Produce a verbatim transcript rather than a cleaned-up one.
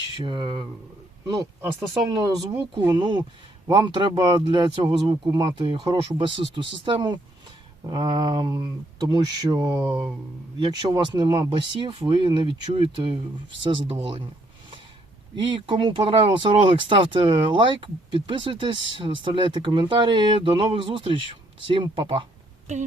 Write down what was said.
Е, Ну, а стосовно звуку, ну, вам треба для цього звуку мати хорошу басисту систему. Ем, тому що якщо у вас нема басів, ви не відчуєте все задоволення. І кому понравився ролик, ставте лайк, підписуйтесь, оставляйте коментарі. До нових зустріч. Всім па-па!